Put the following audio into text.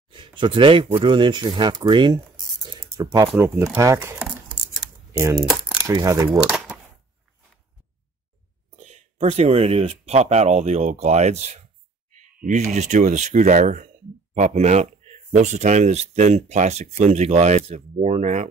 So today we're doing the 1.5-inch green. So we're popping open the pack and show you how they work. First thing we're going to do is pop out all the old glides. You usually just do it with a screwdriver, pop them out. Most of the time, these thin plastic flimsy glides have worn out.